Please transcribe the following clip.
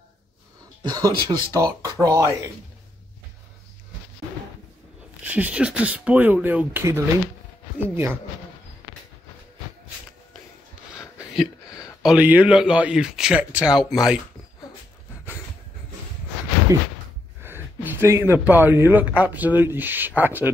I just start crying. She's just a spoiled little kiddling, isn't you? Ollie, you look like you've checked out, mate. Just eating a bone. You look absolutely shattered.